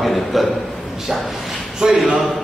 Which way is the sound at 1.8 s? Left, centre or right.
Centre.